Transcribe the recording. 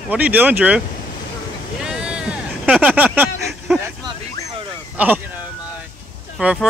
What are you doing, Drew? Yeah! That's my beach photo. Oh. You know, my... For